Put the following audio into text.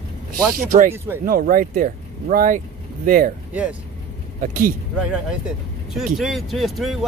Straight. This way. No, right there. Right there. Yes. Aquí. Right, I understand. 2 3 3 3.